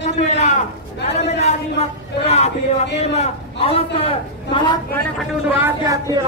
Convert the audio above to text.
එකතු වෙලා බැල බෙදා දීමක් කරා. අපි ඒ වගේම අවස තවත් වැඩ කටයුතු රාශියක් තියෙනවා.